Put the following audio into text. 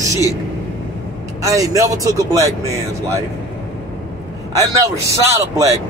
Shit. I ain't never took a black man's life. I never shot a black